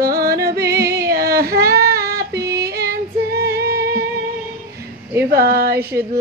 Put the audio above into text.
Gonna be a happy ending if I should.